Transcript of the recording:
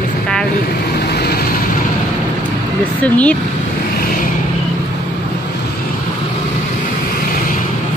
Sekali. Geus seungit.